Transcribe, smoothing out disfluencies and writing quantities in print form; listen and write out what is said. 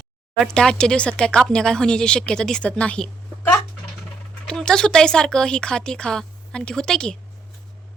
वाटतं आजच्या दिवसात काय कापण्या काय होण्याची शक्यता दिसत नाही. का? तुमचंच होतंय सारखं, ही खा ती खा, आणखी होतंय की.